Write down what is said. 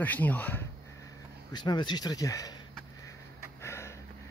Strašnýho. Už jsme ve 3/4.